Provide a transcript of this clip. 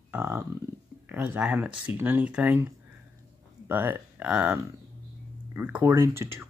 As I haven't seen anything, but recording to